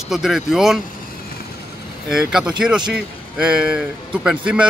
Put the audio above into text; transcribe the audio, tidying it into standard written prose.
Των τριετιών, κατοχύρωση του πενθήμερου.